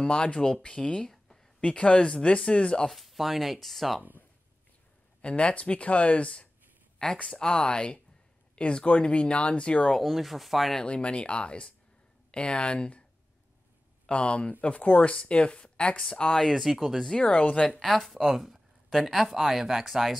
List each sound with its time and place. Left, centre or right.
0.0 s speech: left
1.0 s a sound: centre
1.6 s speech: left
2.9 s speech: centre
5.2 s speech: left
7.2 s speech: centre
9.9 s speech: centre
10.8 s speech: left
14.0 s speech: left
16.5 s speech: centre
17.2 s speech: left
17.7 s speech: centre